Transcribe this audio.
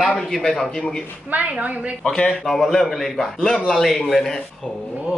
มันกินไป2ชิ้นเมื่อกี้ ไม่น้องยังไม่ได้ โอเคเรามาเริ่มกันเลยดีกว่าเริ่มละเลงเลยนะฮะ โห